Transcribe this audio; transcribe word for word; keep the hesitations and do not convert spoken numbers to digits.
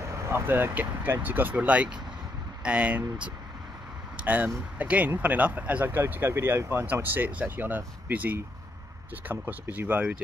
After get, going to Gosfield Lake, and um, again, funny enough, as I go to go video, find somewhere to sit, it's actually on a busy, just come across a busy road.